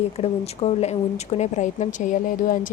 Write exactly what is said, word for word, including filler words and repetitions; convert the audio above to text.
ఇక్కడ ఉంచుకో ఉంచుకునే ప్రయత్నం చేయలేదు అని.